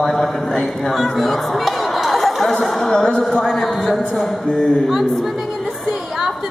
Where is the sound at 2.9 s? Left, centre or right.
Centre.